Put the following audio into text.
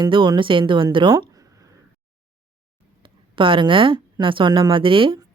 ஒன்று சேர்ந்து வந்துடும். பாருங்கள், நான் சொன்ன மாதிரி.